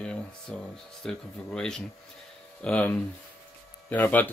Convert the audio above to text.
Here, so still configuration. Yeah, but